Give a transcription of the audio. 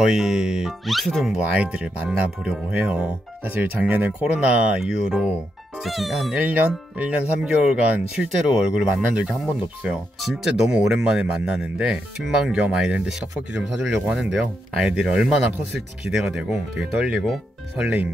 저희 유초등부 아이들을 만나보려고 해요. 사실 작년에 코로나 이후로 진짜 지금 한 1년? 1년 3개월간 실제로 얼굴을 만난 적이 한 번도 없어요. 진짜 너무 오랜만에 만나는데 신방 겸 아이들한테 떡볶이 좀 사주려고 하는데요. 아이들이 얼마나 컸을지 기대가 되고 되게 떨리고 설레입니다.